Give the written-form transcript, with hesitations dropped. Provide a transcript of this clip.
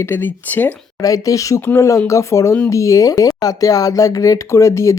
কেটে দিচ্ছে। কড়াইতে শুকনো লঙ্কা ফোড়ন দিয়ে তাতে আদা গ্রেট করে দিয়ে।